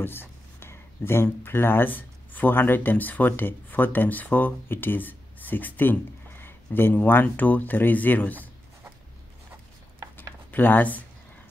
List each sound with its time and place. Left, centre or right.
0.0 s speech: left
10.5 s speech: left